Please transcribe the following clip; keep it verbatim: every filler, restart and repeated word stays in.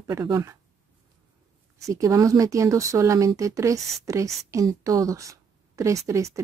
Perdón. Así que vamos metiendo solamente tres, tres en todos. tres, tres, tres.